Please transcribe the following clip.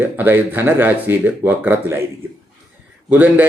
അതായത് ധനരാശിയിൽ വക്രത്തിലായിരിക്കും. ബുധന്റെ